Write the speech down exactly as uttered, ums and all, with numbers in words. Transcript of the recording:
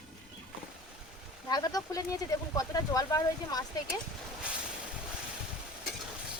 ঢাকনা তো খুলে নিয়েছি, দেখুন কতটা জল বার হয়েছে মাছ থেকে।